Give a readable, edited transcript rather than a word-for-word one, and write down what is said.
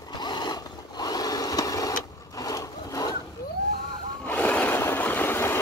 (no speech)